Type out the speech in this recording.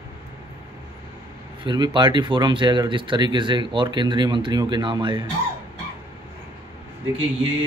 फिर भी party forum से अगर जिस तरीके से और केंद्रीय मंत्रियों के नाम आए हैं। देखिए, ये